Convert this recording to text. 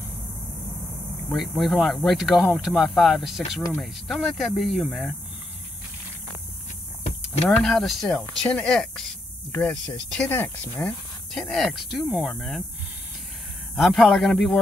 Wait to go home to my 5 or 6 roommates. Don't let that be you, man. Learn how to sell. 10x. Greg says 10x, man. 10x. Do more, man. I'm probably going to be working.